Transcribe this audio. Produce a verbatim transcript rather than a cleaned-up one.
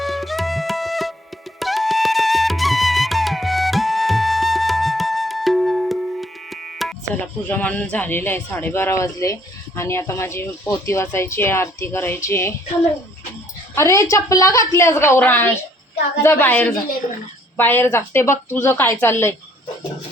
चला, पूजा मांडून झालेलं आहे, साडेबारा वाजले आणि आता माझी पोती वाचायची आहे, आरती करायची आहे. अरे, चपला घातल्यास गौरांश, जा बाहेर जा, बाहेर जा. ते बघ तुझं काय चाललंय.